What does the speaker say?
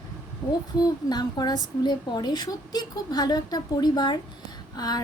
ও খুব নামকরা স্কুলে পড়ে, সত্যি খুব ভালো একটা পরিবার। আর।